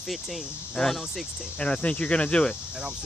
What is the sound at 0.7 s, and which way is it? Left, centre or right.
Speech, centre.